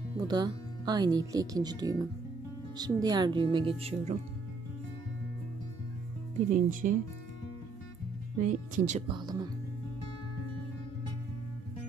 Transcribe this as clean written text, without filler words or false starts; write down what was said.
Bu da aynı iple ikinci düğümüm. Şimdi diğer düğüme geçiyorum. Birinci ve ikinci bağlamam.